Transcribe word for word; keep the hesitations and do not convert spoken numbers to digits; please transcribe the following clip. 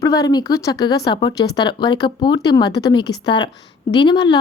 ఇప్పుడు వారు మీకు చక్కగా సపోర్ట్ చేస్తారు. వారి యొక్క పూర్తి మద్దతు మీకు ఇస్తారు. దీనివల్ల.